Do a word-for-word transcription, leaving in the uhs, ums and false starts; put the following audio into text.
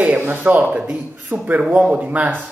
È una sorta di superuomo di massa.